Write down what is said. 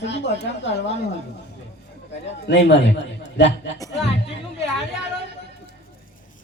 Button કરવાનું હતું. નહીં મળે, જા. પ્લાસ્ટિકનું બેહાડી આલો.